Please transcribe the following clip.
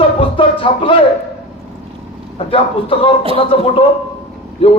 पुस्तक छापलंय आणि त्या पुस्तकावर कोणाचा फोटो?